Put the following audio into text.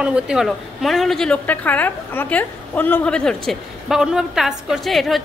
অনুভূতি হলো, মনে হলো যে লোকটা খারাপ, আমাকে অন্যভাবে ধরছে বা অন্যভাবে টাচ করছে। এটা।